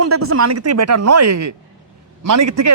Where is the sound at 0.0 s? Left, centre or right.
Right.